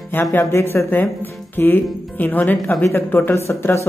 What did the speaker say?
यहाँ पे आप देख सकते हैं कि इन्होंने अभी तक टोटल 1700।